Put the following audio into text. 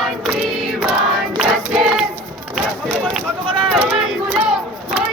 We want justice. প্রমাণগুলো।